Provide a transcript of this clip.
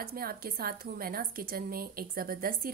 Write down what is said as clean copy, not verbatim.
आज मैं आपके साथ हूँ मैनास किचन में एक ज़बरदस्ती।